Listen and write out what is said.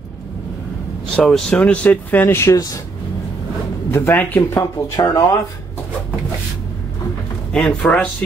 So as soon as it finishes, the vacuum pump will turn off, and for us to